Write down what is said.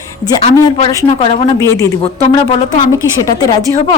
যে আমি আর পড়াশোনা করাবো না, বিয়ে দিয়ে দিব, তোমরা বলো তো আমি কি সেটাতে রাজি হব?